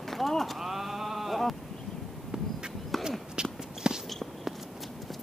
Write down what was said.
아.